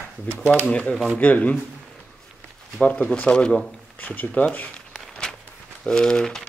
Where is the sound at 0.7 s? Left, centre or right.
Left.